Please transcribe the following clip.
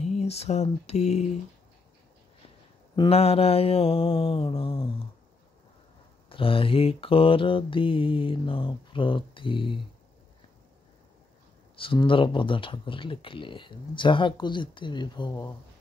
ଶାନ୍ତି। ନାରାୟଣ ତ୍ରାହି କର ଦୀନ ପ୍ରତି। ସୁନ୍ଦର ପଦ ଠାକୁର ଲେଖିଲେ, ଯାହାକୁ ଯେତେ ବିଭବ।